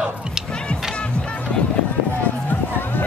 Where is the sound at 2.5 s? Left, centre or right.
Left.